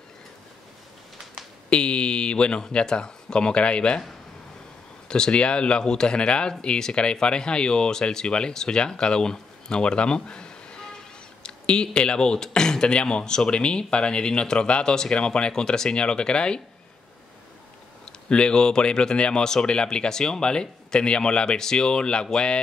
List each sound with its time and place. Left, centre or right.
1.7 s speech: centre
5.0 s speech: centre
18.0 s speech: centre